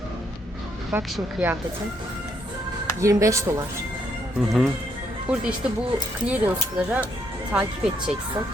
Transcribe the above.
Bak şimdi kıyafetim. 25 dolar. Burada işte bu clearance'ları takip edeceksin.